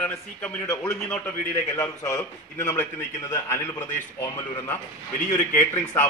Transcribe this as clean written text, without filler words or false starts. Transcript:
C കമ്പനിയുടെ ഒളിഞ്ഞുനോട്ട വീഡിയോയിലേക്ക് എല്ലാവർക്കും സ്വാഗതം. ഇന്ന് നമ്മൾ എത്തി നിൽക്കുന്നത് അനിൽ പ്രദേശ് ഓമല്ലൂർ എന്ന വലിയൊരു കേറ്ററിംഗ് സ്ഥാപനം.